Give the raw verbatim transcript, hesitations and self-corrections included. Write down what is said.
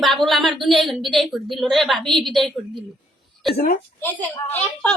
বাবুল আমার দুনিয়া বিদায় করে দিল রে ভাবি, বিদায় করে দিল। এই যে এক।